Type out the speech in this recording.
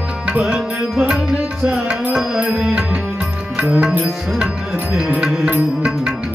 बन बन चाळे दर्शन देऊ।